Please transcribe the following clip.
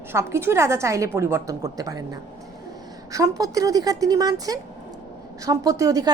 সব কিছুই রাজা চাইলে পরিবর্তন করতে পারেন না। সম্পত্তির অধিকার তিনি মানছেন, সম্পত্তির অধিকার।